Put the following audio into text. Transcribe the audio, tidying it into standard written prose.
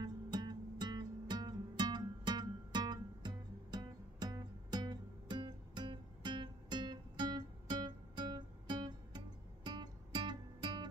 (no speech)